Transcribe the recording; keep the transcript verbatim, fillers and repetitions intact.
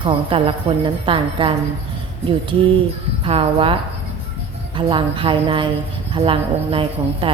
ของแต่ละคนนั้นต่างกัน อยู่ที่ภาวะ พลังภายใน พลังองค์ในของแต่